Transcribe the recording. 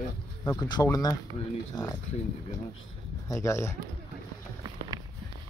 No control in there. Really needs a little clean, to be honest. There you go, yeah.